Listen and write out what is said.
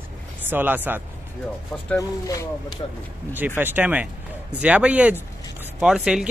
16-7। First time बच्चा। जी, first time है। जिया भाई, ये फॉर सेल।